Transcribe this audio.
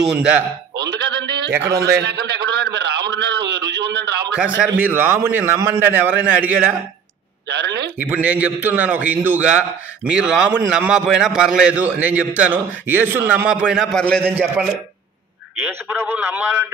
ఉందా? ఉంది కదండి. ఎక్కడ ఉంది? లేకుంటే ఎక్కడ ఉన్నాడు? మీరు రాముడు ఉన్నారు, రుజువు ఉందండి రాముడు. కాదు సార్, మీరు రాముని నమ్మండి అని ఎవరైనా అడిగాడా? ఎవరండి? ఇప్పుడు నేను చెప్తున్నాను ఒక హిందువుగా, మీరు రాముని నమ్మపోయినా పర్లేదు, నేను చెప్తాను, యేసుని నమ్మపోయినా పర్లేదని చెప్పండి. యేసు ప్రభు నమ్మాలంటే.